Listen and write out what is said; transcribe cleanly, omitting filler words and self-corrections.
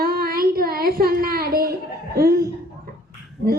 வாங்கிட்டு வர சொன்னாரு.